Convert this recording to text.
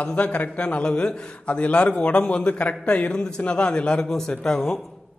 அதுதான் கரெக்டான அளவு. அது எல்லாருக்கும் உடம்பு வந்து கரெக்டாக இருந்துச்சுன்னா தான் அது எல்லாருக்கும் செட் ஆகும்.